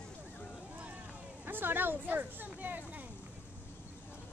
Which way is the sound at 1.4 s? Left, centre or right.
Right.